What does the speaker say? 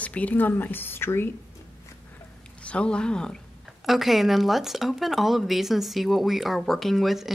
Speeding on my street. So loud. Okay, and then let's open all of these and see what we are working with.